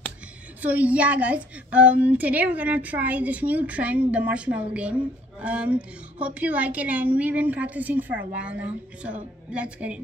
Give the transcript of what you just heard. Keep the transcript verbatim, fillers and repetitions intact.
So yeah guys, um, today we're gonna try this new trend, the marshmallow game. Um, hope you like it, and we've been practicing for a while now, so let's get it.